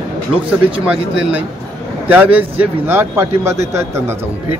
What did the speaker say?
लोकसभेची मागितलेली नाही. त्यावेळेस जे विनाट पाठिंबा देत आहेत त्यांना जाऊन भेट.